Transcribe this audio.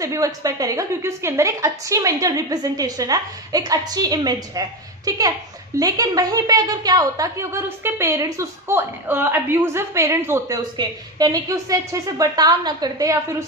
भी वो एक्सपेक्ट करेगा, क्योंकि उसके अंदर एक अच्छी मेंटल रिप्रेजेंटेशन है, एक अच्छी इमेज है, ठीक है। लेकिन वहीं पे अगर क्या होता कि अगर उसके पेरेंट्स उसको अब्यूजिव पेरेंट्स होते उसके, यानी कि उससे अच्छे से बर्ताव ना करते या फिर।